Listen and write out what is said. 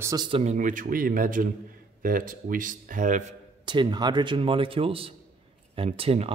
A system in which we imagine that we have 10 hydrogen molecules and 10